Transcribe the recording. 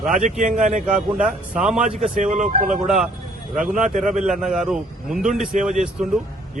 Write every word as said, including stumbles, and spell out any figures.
రాజకీయంగానే కాకుండా సామాజిక సేవలో కూడా రఘునాథ్ ఎర్రబెల్లి అన్న గారు ముందుండి సేవ చేస్తుండు.